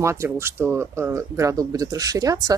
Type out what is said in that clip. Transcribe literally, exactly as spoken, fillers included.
Что э, городок будет расширяться.